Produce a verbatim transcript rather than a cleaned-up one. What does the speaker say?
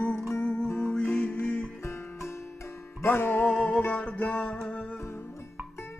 برآوردم.